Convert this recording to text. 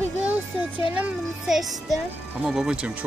Bir göz seçelim. Bunu seçtim. Ama babacığım çok